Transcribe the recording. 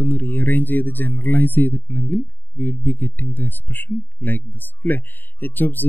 ഒന്ന് റീഅറേഞ്ച് ചെയ്ത് ജനറലൈസ് ചെയ്തിട്ടുണ്ടെങ്കിൽ we will be getting the expression like this, അല്ലേ? H of